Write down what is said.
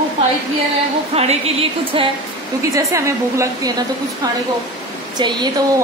वो 5 ईयर है, वो खाने के लिए कुछ है, क्योंकि जैसे हमें भूख लगती है ना तो कुछ खाने को चाहिए, तो वो।